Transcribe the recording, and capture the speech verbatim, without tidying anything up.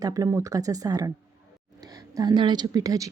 आपलं मोदकाचं सारण. तांदळाच्या पिठाची.